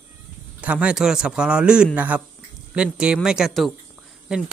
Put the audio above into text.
ทำให้โทรศัพท์ของเราลื่นนะครับ เล่นเกมไม่กระตุก เล่น